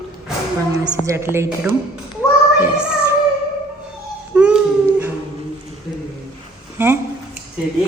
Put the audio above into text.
അപ്പം അങ്ങനെ സിജേട്ടൻ ലൈറ്റ് ഇടും. യെസ്. ഏ?